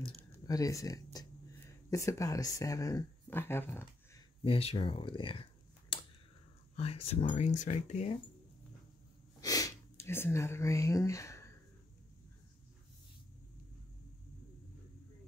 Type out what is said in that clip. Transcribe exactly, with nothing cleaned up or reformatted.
What is it? It's about a seven. I have a measure over there. I have some more rings right there. Here's another ring.